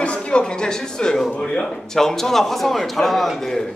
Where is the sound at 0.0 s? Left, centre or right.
Left; by 3.3 s centre.